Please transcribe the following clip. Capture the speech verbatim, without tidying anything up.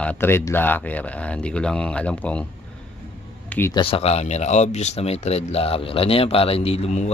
Thread locker. Ah, hindi ko lang alam kung kita sa camera. Obvious na may thread locker. Ano yan, para hindi lumuwa.